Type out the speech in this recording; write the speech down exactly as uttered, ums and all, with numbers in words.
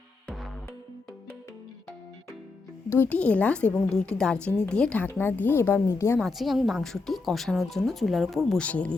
দুইটি এলাচ এবং দুইটি দারচিনি দিয়ে ঢাকনা দিয়ে এবার মিডিয়াম আঁচে আমি মাংসটি কষানোর জন্য চুলার উপর বসিয়ে দিই।